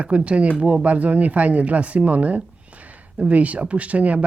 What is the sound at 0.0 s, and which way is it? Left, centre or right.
Speech, right.